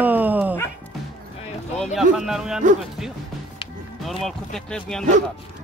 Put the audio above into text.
Doğum yapanlar o yana götürüyor. Normal köpekler bu yanda kalıyor.